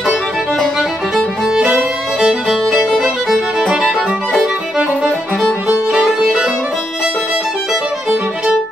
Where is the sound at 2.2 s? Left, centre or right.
Centre.